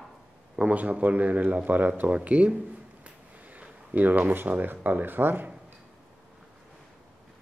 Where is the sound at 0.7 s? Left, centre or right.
Right.